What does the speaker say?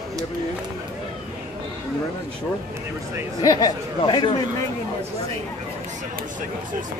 You have any? You right now? You sure? And they were saying Yeah. No, Made me. Similar signals.